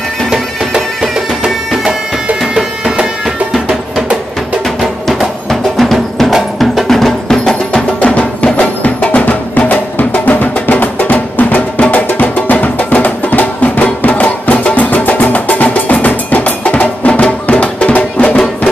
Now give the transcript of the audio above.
(no speech)